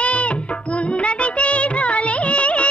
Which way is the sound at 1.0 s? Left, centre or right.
Left.